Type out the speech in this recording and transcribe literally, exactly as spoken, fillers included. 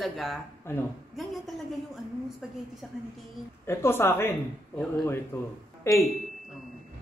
Talaga, Ano? Ganyan talaga yung ano, spaghetti sa canteen. Ito sa akin. Oo, ito. Eight. Oh.